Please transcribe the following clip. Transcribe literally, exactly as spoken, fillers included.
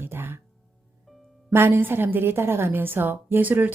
많은 사람들이 따라가면서 예수를